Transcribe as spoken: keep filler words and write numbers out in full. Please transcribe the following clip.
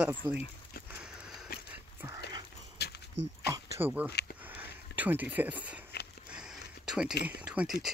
Lovely for October twenty-fifth, twenty twenty-two.